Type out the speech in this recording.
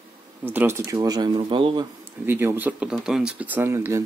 Здравствуйте, уважаемые рыболовы! Видеообзор подготовлен специально для